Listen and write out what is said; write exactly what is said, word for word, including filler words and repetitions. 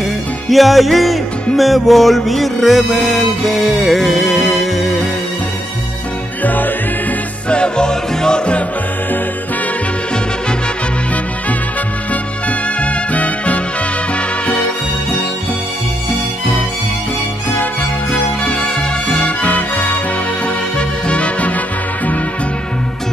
Y ahí me volví rebelde. Y ahí se volvió rebelde.